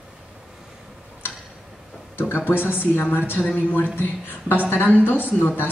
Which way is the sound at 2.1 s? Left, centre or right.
Left.